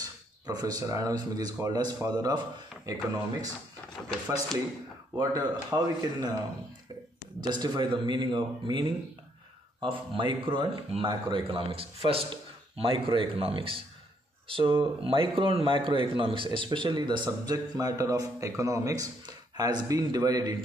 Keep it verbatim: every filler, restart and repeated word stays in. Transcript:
Professor Adam Smith is called as father of economics. Okay, firstly, what uh, how we can uh, justify the meaning of meaning of micro and macroeconomics. First, microeconomics. So micro and macroeconomics, especially the subject matter of economics, has been divided into